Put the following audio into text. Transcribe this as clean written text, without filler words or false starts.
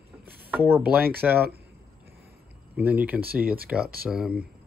Four blanks out, and then you can see it's got some